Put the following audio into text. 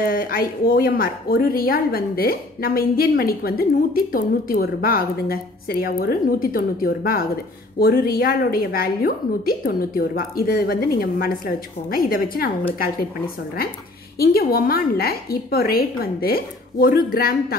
OMR ஒரு ரியால் வந்து நம்ம இந்தியன் மணிக்கு வந்து 191 ரூபாய் ஆகுதுங்க. சரியா? ஒரு 191 ரூபாய் ஆகுது. ஒரு ரியாலுடைய வேல்யூ 191 ரூபாய். இது வந்து நீங்கள் மனசில் வச்சுக்கோங்க. இதை வச்சு நான் உங்களுக்கு கால்குலேட் பண்ணி சொல்கிறேன். இங்கே ஒமானில் இப்போ ரேட் வந்து 1 கிராம்.